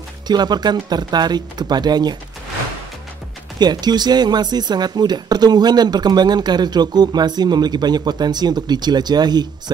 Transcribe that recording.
dilaporkan tertarik kepadanya. Ya, di usia yang masih sangat muda, pertumbuhan dan perkembangan karir Doku masih memiliki banyak potensi untuk dijelajahi.